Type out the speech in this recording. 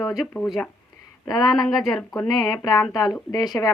రోజు పూజ. ప్రధానంగా జరుపుకునే ప్రాంతాలు దేశవ్యాప్తంగా.